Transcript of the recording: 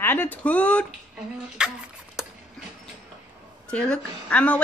Attitude. See, look, I'm awake.